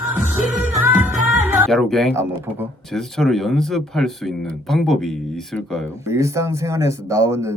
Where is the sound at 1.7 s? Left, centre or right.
Centre.